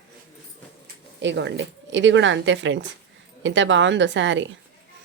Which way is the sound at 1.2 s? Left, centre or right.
Right.